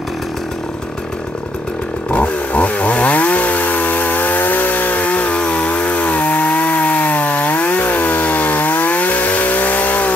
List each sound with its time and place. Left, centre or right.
2.0 s chainsaw: left